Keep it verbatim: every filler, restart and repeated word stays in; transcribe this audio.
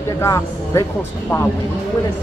က Bangkok အပါအဝင်ကွင်းလယ်။